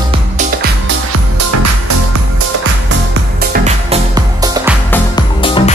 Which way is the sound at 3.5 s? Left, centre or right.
Centre.